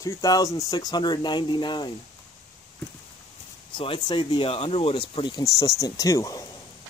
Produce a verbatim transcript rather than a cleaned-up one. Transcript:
two thousand six hundred ninety-nine. So I'd say the uh, Underwood is pretty consistent too.